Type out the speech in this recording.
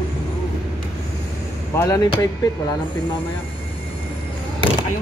Bahala na yung paigpit, wala nang pin mamaya.